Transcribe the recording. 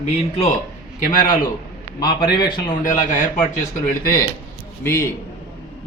మీ ఇంట్లో కెమెరాలు మా పర్యవేక్షణలో ఉండేలాగా ఏర్పాటు చేసుకుని వెళితే మీ